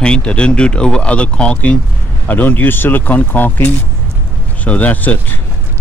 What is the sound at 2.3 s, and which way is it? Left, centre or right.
Speech, left.